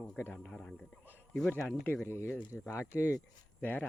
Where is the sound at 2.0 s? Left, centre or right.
Left.